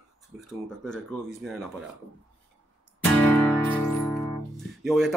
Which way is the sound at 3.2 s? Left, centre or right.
Centre.